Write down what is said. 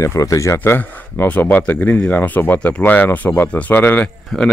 Protejată, nu o să o bată grindina, nu o să o bată ploaia, nu o să o bată soarele. În